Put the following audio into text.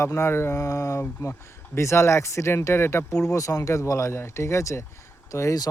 আপনার বিশাল অ্যাক্সিডেন্টের এটা পূর্ব সংকেত বলা যায়, ঠিক আছে। তো এই।